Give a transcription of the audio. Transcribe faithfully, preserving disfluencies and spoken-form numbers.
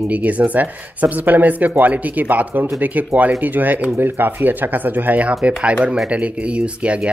Indications है। सबसे पहले मैं इसके क्वालिटी की बात करूं तो देखिए क्वालिटी जो है इनबिल्ट काफ़ी अच्छा खासा जो है यहाँ पे fibre metallic use किया गया।